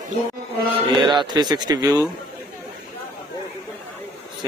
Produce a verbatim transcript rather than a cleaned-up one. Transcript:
ये रहा three sixty view.